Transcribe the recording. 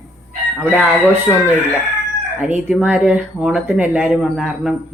അവിടെ ആഘോഷമൊന്നുമില്ല. അനിയത്തിമാർ ഓണത്തിന് എല്ലാവരും വന്ന കാരണം.